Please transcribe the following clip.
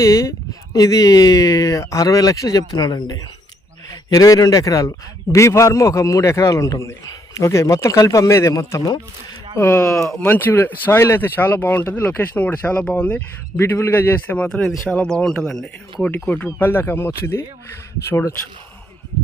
ఇది 60 లక్షలు చెప్తున్నాడండి. 22 ఎకరాలు, బీ ఫార్మ్ ఒక 3 ఎకరాలు ఉంటుంది. ఓకే, మొత్తం కలిపి అమ్మేదే మొత్తము. మంచి సాయిల్ అయితే చాలా బాగుంటుంది. లొకేషన్ కూడా చాలా బాగుంది. బ్యూటిఫుల్గా చేస్తే మాత్రం ఇది చాలా బాగుంటుందండి. కోటి కోటి రూపాయల దాకా అమ్మొచ్చు. ఇది చూడొచ్చు.